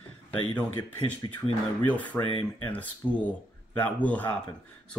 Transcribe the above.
That you don't get pinched between the reel frame and the spool. That will happen. So